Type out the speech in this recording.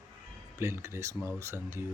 Plane ક્રેશમાં અવસાન થયું.